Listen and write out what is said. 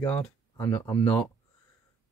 Guard. I'm not.